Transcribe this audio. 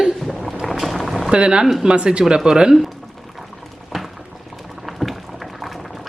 இப்போ இதை நான் மசிச்சு விட போகிறேன்.